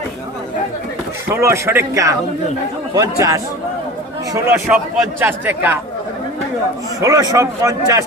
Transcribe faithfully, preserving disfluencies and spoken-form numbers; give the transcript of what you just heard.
ষোলোশো টাকা পঞ্চাশ, ষোলোশো পঞ্চাশ টাকা, ষোলোশো পঞ্চাশ।